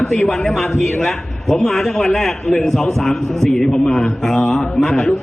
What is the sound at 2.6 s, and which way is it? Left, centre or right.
A man's voice, centre.